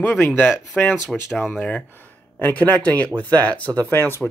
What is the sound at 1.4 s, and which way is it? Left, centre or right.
Speech, left.